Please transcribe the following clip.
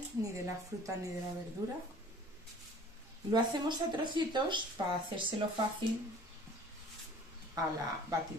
Ni de la fruta ni de la verdura. Lo hacemos a trocitos para hacérselo fácil a la batidora.